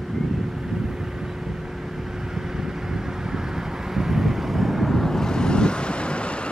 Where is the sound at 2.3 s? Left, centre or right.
Centre.